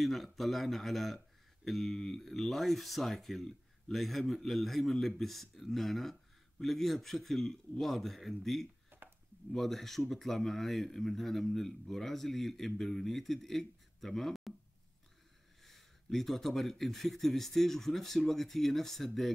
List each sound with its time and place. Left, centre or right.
0.0 s speech: centre
8.9 s a sound: right
9.5 s speech: centre
15.6 s speech: centre